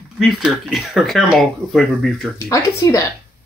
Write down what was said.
beef jerky or caramel flavored beef jerky. I could see that.